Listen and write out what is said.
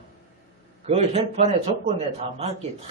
그 혈판의 조건에 다 맞게.